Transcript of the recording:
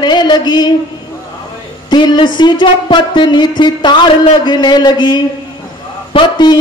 लगी, तिल सी जो पत्नी थी ताड़ लगने लगी, पति।